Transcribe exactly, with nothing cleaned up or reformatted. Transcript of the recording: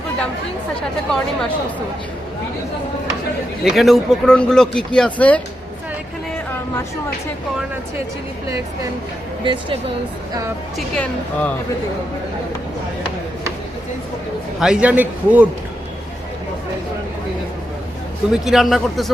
Dumplings আর সাথে Carney mushroom soup. এখানে উপকরণগুলো কি কি আছে? স্যার, এখানে মাশরুম আছে, কর্ন আছে, chilli flakes, then vegetables, chicken, ah. Everything. Hygienic food. তুমি কি রান্না করতেছো?